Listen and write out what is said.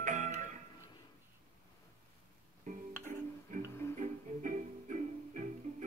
(no speech)